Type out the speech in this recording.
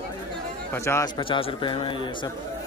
50-50 रुपये में ये सब।